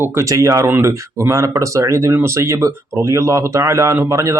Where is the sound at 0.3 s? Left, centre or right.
Right.